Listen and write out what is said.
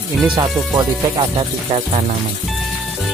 Ini satu polybag ada 3 tanaman.